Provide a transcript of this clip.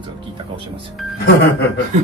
が効いた顔してますよ。